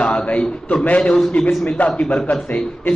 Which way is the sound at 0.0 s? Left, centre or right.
Left.